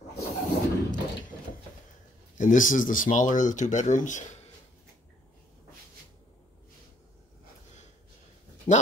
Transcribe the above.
And this is the smaller of the two bedrooms. Not